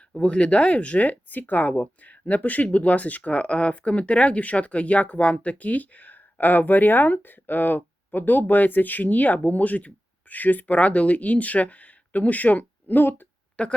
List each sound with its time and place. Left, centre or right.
0.2 s speech: centre
13.6 s speech: left